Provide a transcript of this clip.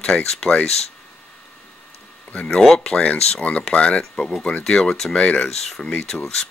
Takes place in all plants on the planet, but we're going to deal with tomatoes for me to explain.